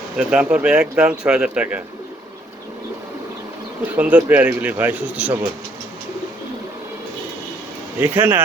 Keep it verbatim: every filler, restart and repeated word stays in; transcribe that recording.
এটার দাম পড়বে একদম ছয় হাজার টাকা। খুব সুন্দর পেয়ার এগুলি ভাই, সুস্থ সবল। এখানে।